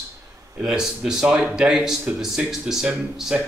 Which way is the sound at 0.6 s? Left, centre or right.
Centre.